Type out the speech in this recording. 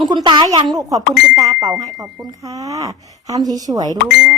คุณตายังลูก ขอบคุณคุณตา เป่าให้ ขอบคุณค่ะ ทำสวยๆ ด้วย